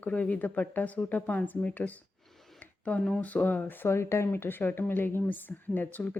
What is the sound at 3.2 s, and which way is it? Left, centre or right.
A woman's voice, left.